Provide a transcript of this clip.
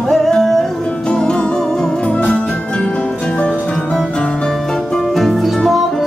E fiz.